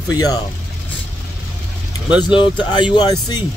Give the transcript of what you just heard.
For y'all. Much love to IUIC.